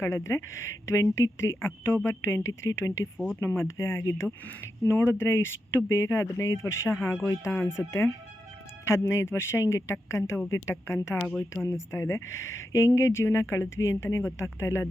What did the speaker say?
ಕಳೆದ್ರೆ 23 ಅಕ್ಟೋಬರ್ 23, 24 ನಮ್ಮ ಮದುವೆ ಆಗಿದ್ದು. ನೋಡಿದ್ರೆ ಇಷ್ಟು ಬೇಗ 15 ವರ್ಷ ಆಗೋಯ್ತಾ ಅನಿಸುತ್ತೆ. 15 ವರ್ಷ ಹಿಂಗೆ ಟಕ್ ಅಂತ ಹೋಗಿ ಟಕ್ ಅಂತ ಆಗೋಯ್ತು ಅನ್ನಿಸ್ತಾ ಇದೆ. ಹೆಂಗೆ ಜೀವನ ಕಳೆದ್ವಿ ಅಂತಲೇ ಗೊತ್ತಾಗ್ತಾಯಿಲ್ಲ.